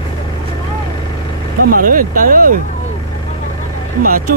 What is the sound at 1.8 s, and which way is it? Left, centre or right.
Speech, right.